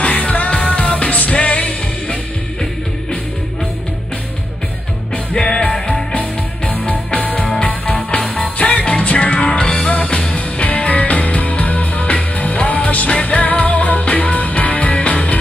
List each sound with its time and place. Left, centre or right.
0.0 s music: left
5.4 s music: left
6.1 s music: left
9.7 s music: centre; by 15.1 s left